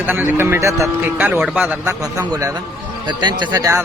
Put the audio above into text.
जणांचे कमेंट येतात की कालवड बाजार दाखवा सांगोल्याचा, तर त्यांच्यासाठी आज.